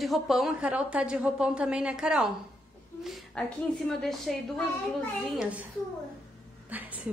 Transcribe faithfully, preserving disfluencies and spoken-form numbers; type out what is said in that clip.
De roupão, a Carol tá de roupão também, né, Carol? Aqui em cima eu deixei duas blusinhas. Parece.